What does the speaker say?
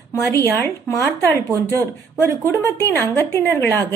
மரியாள், மார்த்தாள் போன்றோர் ஒரு குடும்பத்தின் அங்கத்தினர்களாக.